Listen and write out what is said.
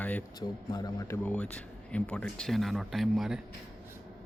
આ એક જોબ મારા માટે બહુ જ ઇમ્પોર્ટન્ટ છે અને આનો ટાઈમ મારે.